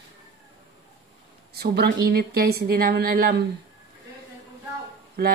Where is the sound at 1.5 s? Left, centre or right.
Right.